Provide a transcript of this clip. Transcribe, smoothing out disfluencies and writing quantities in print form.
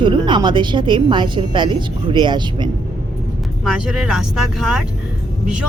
চলুন আমাদের সাথে মাইসোর প্যালেস ঘুরে আসবেন। মাইসোরের রাস্তাঘাট ভীষণ।